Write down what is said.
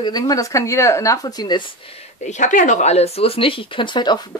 Ich denke mal, das kann jeder nachvollziehen. Ich habe ja noch alles, so ist nicht. Ich könnte es vielleicht auch